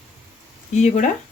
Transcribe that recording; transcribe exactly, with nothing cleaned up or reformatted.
ఇవి కూడా.